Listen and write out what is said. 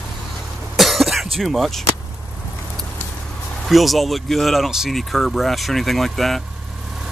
Too much. Wheels all look good. I don't see any curb rash or anything like that.